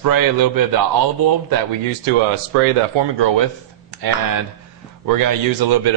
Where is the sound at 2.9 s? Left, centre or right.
Right.